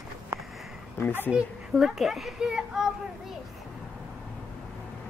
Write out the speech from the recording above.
Let me see. Look it. I could do it over this.